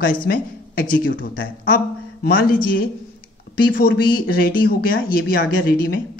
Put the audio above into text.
इसमें एग्जीक्यूट होता है। अब मान लीजिए P4 भी रेडी हो गया, ये भी आ गया रेडी में।